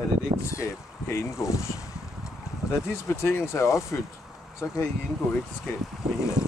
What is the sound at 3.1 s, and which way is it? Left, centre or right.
Speech, left.